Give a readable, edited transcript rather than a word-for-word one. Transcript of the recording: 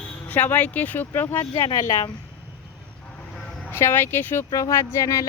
সবাইকে সুপ্রভাত জানালাম, সবাইকে সুপ্রভাত জানালাম।